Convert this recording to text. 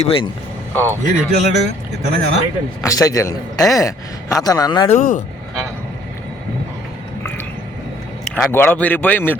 అయిపోయింది. ఎటు వెళ్ళాడు? తెలంగాణ. స్ట్రైట్ వెళ్ళండి. అతను అన్నాడు, ఆ గొడవ పెరిగిపోయి మీరు.